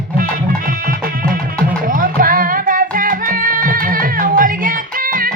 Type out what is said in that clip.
உன் பாதசரம் ஒளிய.